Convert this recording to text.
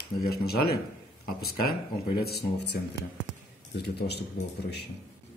Наверх нажали, опускаем, он появляется снова в центре. То есть для того, чтобы было проще.